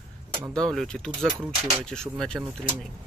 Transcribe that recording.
Надавливаете, тут закручиваете, чтобы натянуть ремень.